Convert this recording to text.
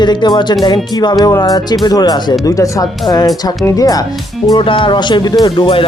দেখতে পাচ্ছেন, দেখেন কিভাবে ওনারা চেপে ধরে আছে, দুইটা ছাঁকনি দিয়ে পুরোটা রসের ভিতরে ডুবাই।